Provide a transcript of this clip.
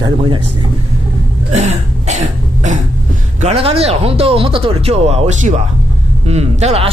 誰もいないですね。ガラガラだよ。本当思った通り今日は美味しいわ。うん。だから。